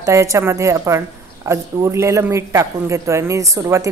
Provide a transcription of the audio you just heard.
आता याच्यामध्ये आपण उरलेलं मीठ टाकून घेतोय. मी सुरुवातीला.